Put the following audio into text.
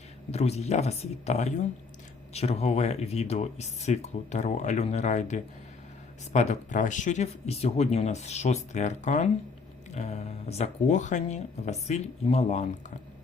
Друзі, я вас вітаю. Чергове відео із циклу Таро Альони Райди «Спадок пращурів». І сьогодні у нас шостий аркан «Закохані Василь і Маланка».